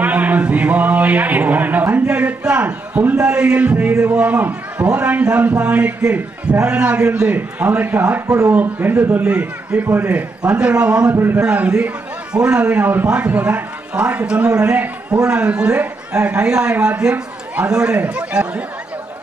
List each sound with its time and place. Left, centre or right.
0.0 s a sound: right
0.4 s speech: right
3.2 s a man's voice: right
9.2 s a man's voice: right
11.1 s speech: right
11.5 s a man's voice: right
17.9 s a man's voice: right